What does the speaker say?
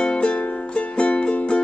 (no speech)